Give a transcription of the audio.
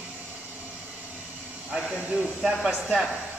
I can do step by step.